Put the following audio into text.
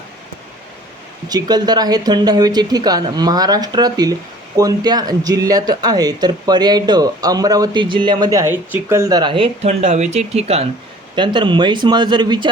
चिखलदरा हे थंड हवेचे ठिकाण महाराष्ट्रातील कोणत्या जिल्ह्यात आहे? तर पर्याय ड अमरावती जिल्ह्यामध्ये आहे चिखलदरा हे थंड हवेचे ठिकाण. त्यानंतर म्हैसमाळ जर विचार.